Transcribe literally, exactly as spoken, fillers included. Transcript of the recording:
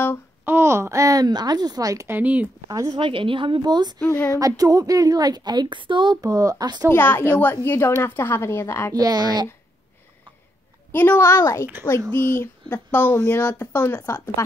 Oh, um, I just like any, I just like any Haribos. Okay. I don't really like eggs though, but I still like them. yeah, you you don't have to have any of the eggs. Yeah. You know what I like? Like the the foam. You know, the foam that's at the back.